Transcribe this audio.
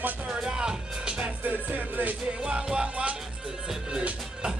My third eye, Master Template, yeah, why? Master Template.